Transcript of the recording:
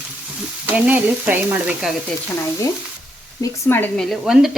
ಎಣ್ಣೆಯಲ್ಲಿ ಫ್ರೈ ಮಾಡಬೇಕಾಗುತ್ತೆ. ಚೆನ್ನಾಗಿ ಮಿಕ್ಸ್ ಮಾಡಿದ ಮೇಲೆ 1.